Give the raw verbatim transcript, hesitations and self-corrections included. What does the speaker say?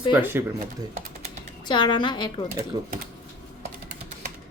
Square শেপের মধ্যে। চার আনা এক রত্তি। এক রত্তি।